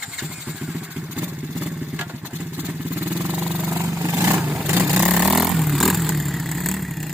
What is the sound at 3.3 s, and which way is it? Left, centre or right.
Vehicle, right.